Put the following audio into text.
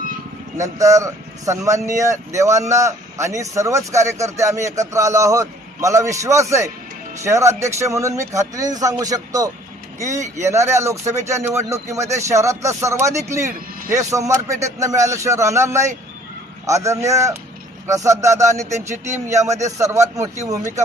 नंतर सन्माननीय देवांना आणि सर्वच कार्यकर्ते आम्ही एकत्र आलो आहोत. मला विश्वास आहे, शहर अध्यक्ष म्हणून मी खात्रीने सांगू शकतो की येणाऱ्या लोकसभेच्या निवडणुकीमध्ये शहरातलं सर्वाधिक लीड हे सोमवार पेठेतनं मिळाल्याशिवाय राहणार नाही. आदरणीय प्रसाद दादा आणि त्यांची टीम यामध्ये सर्वात मोठी भूमिका.